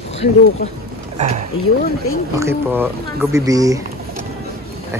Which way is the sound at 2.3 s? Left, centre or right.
Centre.